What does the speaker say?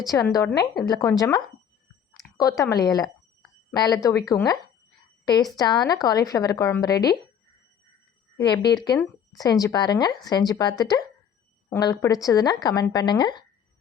வந்த உடனே இதில் கொஞ்சமாக கொத்தமல்லி இலை மேலே தூவிக்குங்க. டேஸ்ட்டான காலிஃப்ளவர் குழம்பு ரெடி. இது எப்படி இருக்குன்னு செஞ்சு பாருங்கள். செஞ்சு பார்த்துட்டு உங்களுக்கு பிடிச்சதுன்னா கமெண்ட் பண்ணுங்கள்.